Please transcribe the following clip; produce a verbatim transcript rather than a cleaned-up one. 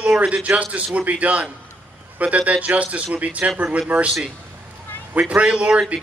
Lord, that justice would be done, but that that justice would be tempered with mercy. We pray, Lord,